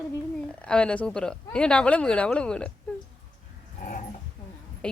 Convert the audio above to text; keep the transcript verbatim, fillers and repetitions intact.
അവനെ സൂപ്പർ. എന്നിട്ട് അവളും വീണ്, അവളും വീണ്.